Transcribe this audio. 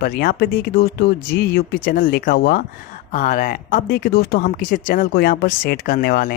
पर। यहाँ पे देखिए दोस्तों GUP channel लिखा हुआ आ रहा है। अब देखिए दोस्तों हम किसी चैनल को यहाँ पर सेट करने वाले हैं।